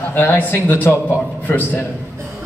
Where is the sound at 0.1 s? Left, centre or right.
Left.